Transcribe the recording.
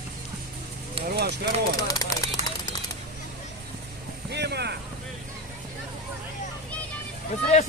Хорош, хорош. Мимо! Быстрее.